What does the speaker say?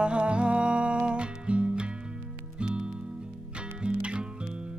(no speech)